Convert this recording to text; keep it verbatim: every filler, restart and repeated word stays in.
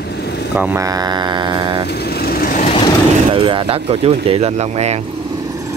Còn mà từ đất cô chú anh chị lên Long An.